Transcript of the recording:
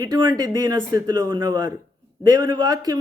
ఇటువంటి దీనస్థితిలో ఉన్నవారు దేవుని వాక్యం.